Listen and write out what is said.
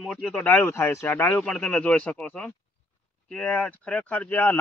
મોટી તો ડાળું થાય છે. આ ડાળું પણ તમે જોઈ શકો છો કે ખરેખર જે આ.